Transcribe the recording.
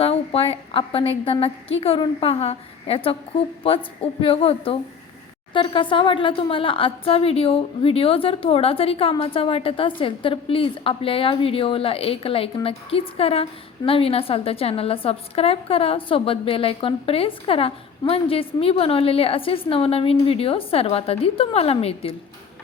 उपाय आपण एकदा नक्की करून पहा, याचा खूपच उपयोग होतो. तर कसा वाटला तुम्हाला आजचा व्हिडिओ? व्हिडिओ जर थोडा जरी कामाचा वाटत असेल तर प्लीज आपल्या या व्हिडिओला एक लाईक नक्कीच करा. नवीन असाल तर चॅनलला सबस्क्राईब करा, सोबत bell icon press करा, म्हणजेच मी बनवलेले असेच नवनवीन व्हिडिओ सर्वात आधी तुम्हाला मिळतील.